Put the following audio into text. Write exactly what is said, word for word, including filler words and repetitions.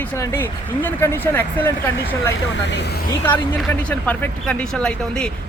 అండి. Engine condition excellent కండిషన్లో అయితే ఉందండి. ఈ car engine condition perfect కండిషన్లో అయితే ఉంది.